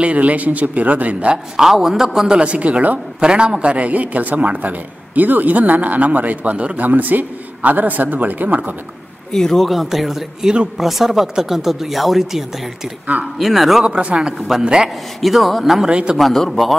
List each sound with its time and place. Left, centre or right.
0.0 s speech: right
1.6 s speech: centre
2.3 s speech: right
3.2 s a man's voice: centre
6.9 s a man's voice: right
9.3 s speech: centre
9.7 s speech: centre
13.8 s speech: right
15.1 s speech: centre
15.9 s speech: centre
16.2 s speech: centre